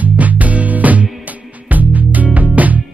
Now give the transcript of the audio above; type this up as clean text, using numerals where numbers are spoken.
(no speech)